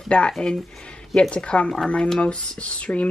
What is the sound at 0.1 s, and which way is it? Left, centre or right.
Speech, left.